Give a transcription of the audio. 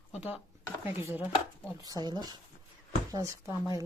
O da bitmek üzere oldu sayılır. Birazcık daha mayalı.